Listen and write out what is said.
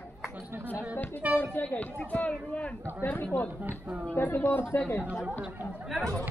Last 34 seconds. 34. 34 seconds.